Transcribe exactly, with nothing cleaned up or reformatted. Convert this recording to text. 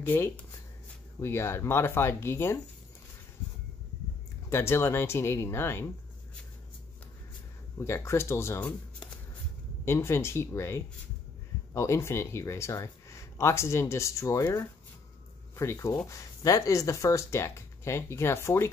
Gate. We got Modified Gigan. Godzilla nineteen eighty-nine. We got Crystal Zone. Infant Heat Ray. Oh, Infinite Heat Ray, sorry. Oxygen Destroyer. Pretty cool. That is the first deck, okay? You can have forty